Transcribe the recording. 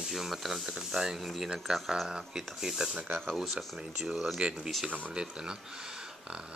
Medyo matagal-tagal tayong hindi nagkakakita-kita at nagkakausap. Medyo, again, busy lang ulit, ano?